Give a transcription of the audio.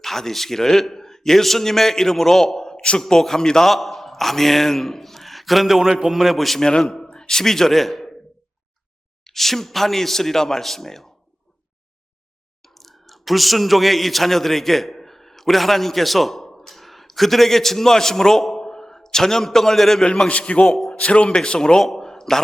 다 되시기를 예수님의 이름으로 축복합니다. 아멘. 그런데 오늘 본문에 보시면은 12절에 심판이 있으리라 말씀해요. 불순종의 이 자녀들에게 우리 하나님께서 그들에게 진노하심으로 전염병을 내려 멸망시키고 새로운 백성으로